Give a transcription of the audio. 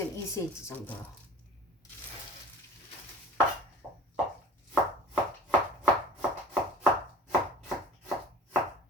2cm 정도로.